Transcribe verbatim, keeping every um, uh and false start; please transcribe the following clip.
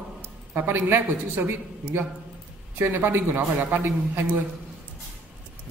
Là padding left của chữ service, đúng chưa? Cho nên là padding của nó phải là padding hai mươi.